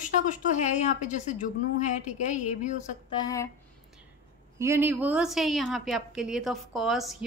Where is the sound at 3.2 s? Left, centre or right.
Centre.